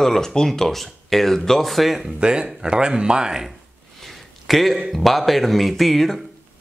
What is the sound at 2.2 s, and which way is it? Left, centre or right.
Speech, centre.